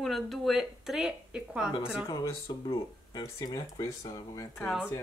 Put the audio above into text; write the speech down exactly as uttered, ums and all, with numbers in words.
uno, due, tre e quattro. Vabbè, ma siccome questo blu è simile a questo, lo puoi mettere Ah, insieme.